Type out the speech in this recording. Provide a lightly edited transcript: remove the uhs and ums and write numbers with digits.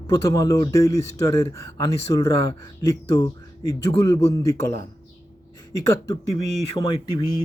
প্রথম আলো, ডেইলি স্টারের আনিসুলরা লিখত এই যুগলবন্দি কলাম। ৭১ টিভি, সময় টিভি,